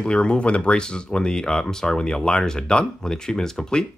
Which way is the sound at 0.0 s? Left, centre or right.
Centre.